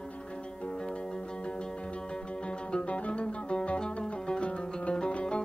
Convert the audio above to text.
(no speech)